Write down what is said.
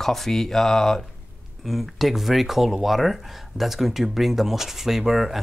Coffee, take very cold water. That's going to bring the most flavor and